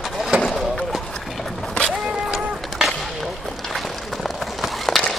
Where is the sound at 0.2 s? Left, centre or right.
Centre.